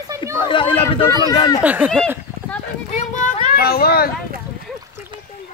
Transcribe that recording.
Ilapit daw sa langgana. Sabi niya yung Bawal.